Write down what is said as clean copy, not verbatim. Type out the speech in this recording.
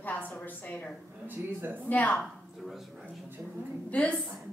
Passover Seder. Jesus. Now, The resurrection. This.